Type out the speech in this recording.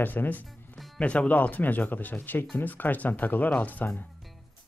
Derseniz mesela burada 6 mı yazıyor arkadaşlar? Çektiniz, kaç tane toggle var? 6 tane.